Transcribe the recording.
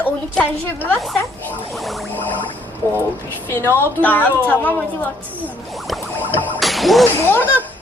Onu kendine bir bak sen. Oo, fena duruyor. Abi tamam, hadi baktım ya. Oo, bu arada.